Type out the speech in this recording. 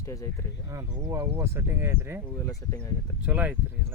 Stage ಐತ್ರಿ ಈಗ. ಹಾಂ, ಹೂವು ಸೆಟ್ಟಿಂಗ್ ಐತ್ರಿ. ಹೂವು ಎಲ್ಲ ಸೆಟ್ಟಿಂಗ್ ಆಗೈತೆ. ಚಲೋ ಐತ್ರಿ ಎಲ್ಲ.